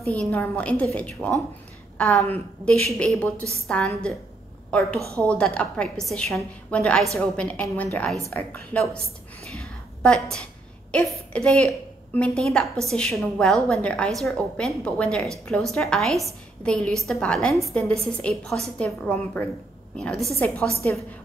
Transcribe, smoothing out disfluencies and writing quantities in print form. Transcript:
The normal individual, they should be able to stand or to hold that upright position when their eyes are open and when their eyes are closed. But if they maintain that position well when their eyes are open, but when they close their eyes, they lose the balance, then this is a positive Romberg, this is a positive